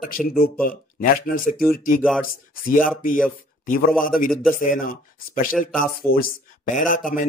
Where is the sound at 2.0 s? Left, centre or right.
Centre.